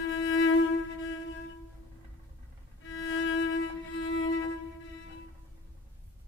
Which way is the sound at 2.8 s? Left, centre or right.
Left.